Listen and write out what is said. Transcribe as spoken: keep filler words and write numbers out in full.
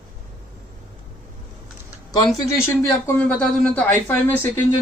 Configuration भी आपको मैं बता दूं ना तो आई फाइव में सेकेंड।